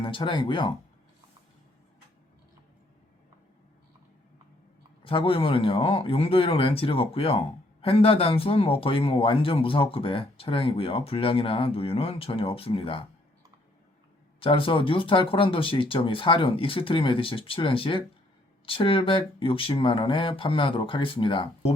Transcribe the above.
있는 차량이고요. 사고 유무는요, 용도 이력 렌트 이력 없고요. 휀다 단순 뭐 거의 뭐 완전 무사고급의 차량이고요. 불량이나 누유는 전혀 없습니다. 자, 그래서 뉴스타일 코란도C 2.2 4륜 익스트림 에디션 17년식 760만원에 판매하도록 하겠습니다.